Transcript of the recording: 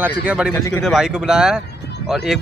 आ चुके हैं, बड़ी मुश्किल से भाई को बुलाया है और एक।